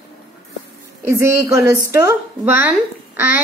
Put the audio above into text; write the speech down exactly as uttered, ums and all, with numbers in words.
Is equals to one.